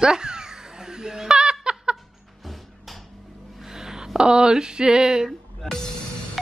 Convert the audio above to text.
Oh shit.